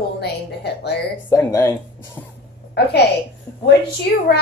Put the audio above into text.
Cool name to Hitler. Same name. Okay, would you